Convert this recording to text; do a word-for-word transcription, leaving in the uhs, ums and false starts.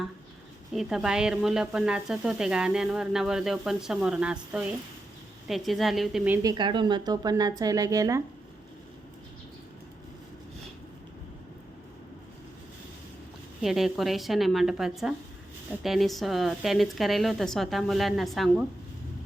इथं बाहेर मुलं पण नाचत होते गाण्यांवर, नवरदेव पण समोर नाचतोय. त्याची झाली होती मेहंदी काढून, मग तो पण नाचायला गेला. हे डेकोरेशन आहे मंडपाचं, तर त्याने स्व त्यानेच करायला होतं स्वतः मुलांना सांगून.